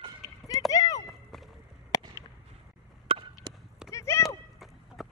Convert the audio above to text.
2-2. 2-2.